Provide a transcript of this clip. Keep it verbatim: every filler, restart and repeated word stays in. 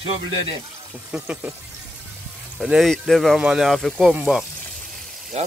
Trouble there. When they eat them, man, they have to come back. Yeah.